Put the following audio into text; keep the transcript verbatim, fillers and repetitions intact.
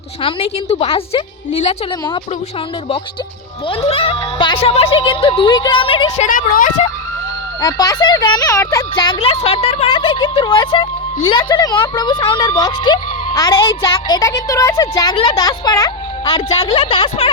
তো সামনেই কিন্তু বাজছে লীলাচলে মহাপ্রভু সাউন্ডের বক্সটি। বন্ধুরা, পাশাপাশি কিন্তু দুই গ্রামেরই সেট রয়েছে। আহ, পাশের গ্রামে অর্থাৎ জাগলা সর্দার পাড়াতে কিন্তু রয়েছে লীলাচলে মহাপ্রভু সাউন্ডের বক্সটি। আর এই এটা কিন্তু রয়েছে জাগলা দাসপাড়া। আর জাগলা দাসপাড়া।